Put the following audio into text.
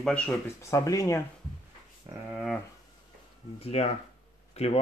Небольшое приспособление для клевания.